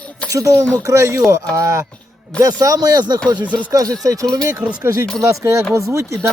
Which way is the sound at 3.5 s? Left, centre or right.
Right.